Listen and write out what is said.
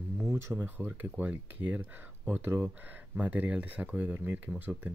Mucho mejor que cualquier otro material de saco de dormir que hemos obtenido.